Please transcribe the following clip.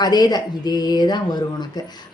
அதே தான், இதே தான் வரும் உனக்கு.